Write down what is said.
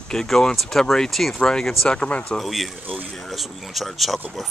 Get going September 18th, right against Sacramento. Oh yeah, oh yeah. That's what we're going to try to chalk up our